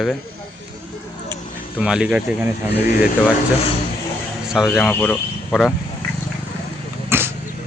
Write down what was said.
তো মালিক আছে এখানে সামনে দিয়ে দেখতে পাচ্ছ, সাদা জামা পরা।